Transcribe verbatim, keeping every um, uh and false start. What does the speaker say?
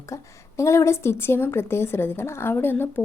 നിങ്ങളിവിടെ സ്റ്റിച്ച് ചെയ്യുമ്പോൾ പ്രത്യേകം ശ്രദ്ധിക്കണം, അവിടെ ഒന്ന്.